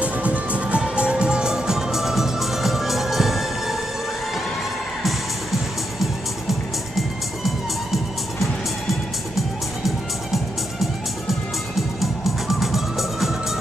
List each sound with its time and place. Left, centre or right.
0.0 s music: right
0.8 s music: right; by 3.7 s centre
5.0 s music: centre
9.8 s music: centre